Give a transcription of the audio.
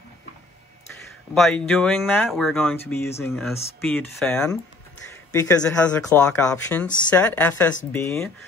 By doing that, we're going to be using a SpeedFan because it has a clock option. Set FSB.